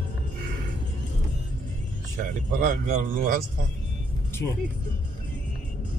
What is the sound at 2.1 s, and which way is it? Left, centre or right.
Speech, right.